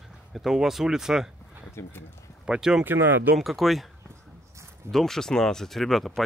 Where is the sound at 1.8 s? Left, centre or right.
Left.